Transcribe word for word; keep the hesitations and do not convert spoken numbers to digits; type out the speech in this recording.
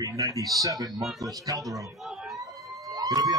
ninety-seven, Marcos Calderon. It'll be a